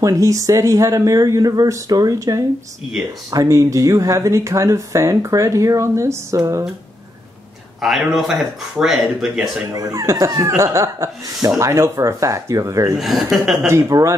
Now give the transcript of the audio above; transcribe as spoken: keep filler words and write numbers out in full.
When he said he had a Mirror Universe story, James? Yes. I mean, do you have any kind of fan cred here on this? Uh... I don't know if I have cred, but yes, I know what he meant. No, I know for a fact you have a very deep run.